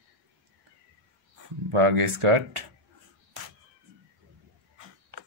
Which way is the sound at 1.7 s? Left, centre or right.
Right.